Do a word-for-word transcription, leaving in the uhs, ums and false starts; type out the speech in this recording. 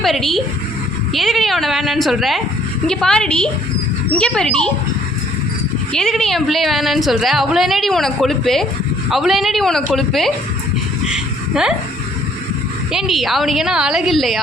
பாருடி, எதுக்குடி அவனை வேணான்னு சொல்கிற? இங்கே பாருடி, இங்கே பாருடி, எதுக்குடி என் பிள்ளைய வேணான்னு சொல்கிற? அவ்வளோ என்னடி உனக்கு கொழுப்பு? அவ்வளோ என்னடி உனக்கு கொழுப்பு? ஆ, ஏண்டி அவனுக்கு என்ன அழகு இல்லையா?